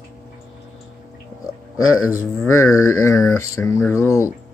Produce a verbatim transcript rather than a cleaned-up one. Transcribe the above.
That is very interesting. There's a little